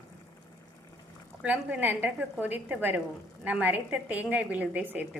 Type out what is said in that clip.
குழம்பு நன்றாக கொதித்து வரவும் நாம் அரைத்த தேங்காய் விழுதை சேர்த்து.